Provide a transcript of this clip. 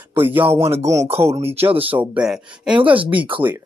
But y'all want to go on cold on each other so bad. And let's be clear.